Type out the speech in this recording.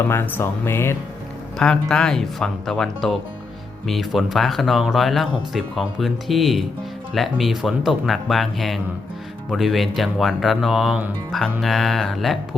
ประมาณ 2 เมตร ภาคใต้ฝั่งตะวันตก มีฝนฟ้าคะนอง60%ของพื้นที่ และมีฝนตกหนักบางแห่ง บริเวณจังหวัดระนอง พังงา และภู